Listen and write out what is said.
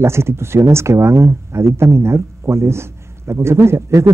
Las instituciones que van a dictaminar cuál es la consecuencia. Es